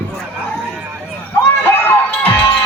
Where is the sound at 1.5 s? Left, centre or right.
Left.